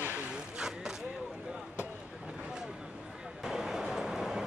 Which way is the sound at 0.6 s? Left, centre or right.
Centre.